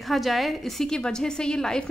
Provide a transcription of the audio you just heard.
देखा जाए इसी की वजह से ये लाइफ।